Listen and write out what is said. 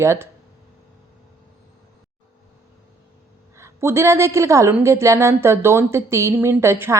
पुदिना देखील घालून घेतल्यानंतर 2 ते 3 मिनिटं छान.